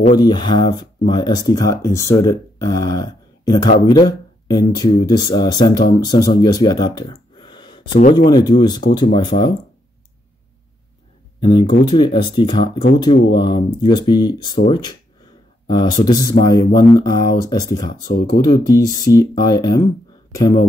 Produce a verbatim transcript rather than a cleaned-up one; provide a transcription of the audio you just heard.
Already have my S D card inserted uh, in a card reader into this uh, Samsung, Samsung U S B adapter. So what you wanna do is go to my file and then go to the S D card, go to, um, U S B storage. Uh, so this is my one hour S D card. So go to D C I M camera.